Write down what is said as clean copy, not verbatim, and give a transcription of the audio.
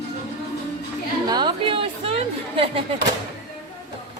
Ne yapıyorsun?